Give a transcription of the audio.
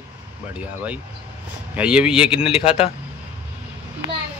बढ़िया भाई। ये भी, ये किसने लिखा था? मैंने।